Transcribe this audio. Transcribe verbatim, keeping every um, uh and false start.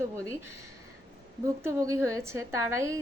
ভুক্তভোগী ভুক্তভোগী হয়েছে, তারাই।